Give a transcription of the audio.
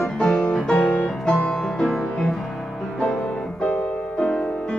(no speech)